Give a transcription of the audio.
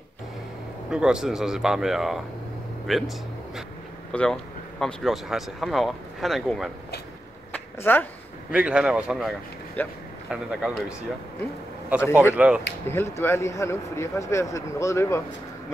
Nu går tiden sådan set bare med at vente. Prøv at se over. Ham skal vi over til hej til. Ham herovre. Han er en god mand. Hvad så? Mikkel, han er vores håndværker. Ja. Han er den, der gør, hvad vi siger. Og så får vi det lavet. Det er heldigt, du er lige her nu, fordi jeg er faktisk ved at sætte en rød løber op.